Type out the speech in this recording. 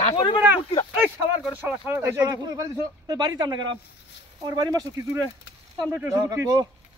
ওরে বেটা, এই শালার ঘরে শালা শালার ঘরে শালা। এই তুমি বাড়ি দিছো। এই বাড়ি যাম না গেলাম, আমার বাড়ি মাসু কি জুড়ে চামড়া। কাকু।